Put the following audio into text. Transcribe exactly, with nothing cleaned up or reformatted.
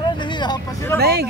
नहीं, आप पसीना। नहीं।